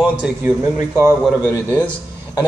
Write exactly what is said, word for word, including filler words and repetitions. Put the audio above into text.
Take your memory card, whatever it is. And